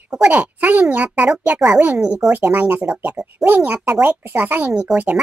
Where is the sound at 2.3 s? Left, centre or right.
Right.